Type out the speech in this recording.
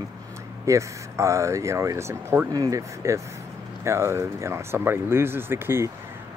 If you know, it is important if you know, somebody loses the key.